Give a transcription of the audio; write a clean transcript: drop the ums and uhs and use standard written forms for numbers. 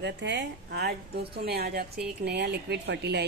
स्वागत है। आज दोस्तों मैं आज आपसे एक नया लिक्विड फर्टिलाइजर।